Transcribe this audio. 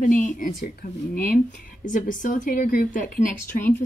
Insert company name, is a facilitator group that connects trained